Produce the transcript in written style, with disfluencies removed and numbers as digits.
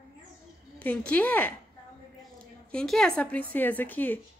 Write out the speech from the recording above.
Quem que é? Quem que é essa princesa aqui?